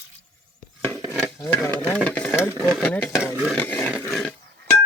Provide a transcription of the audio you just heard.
அதுக்காக தான் it's called coconut oil.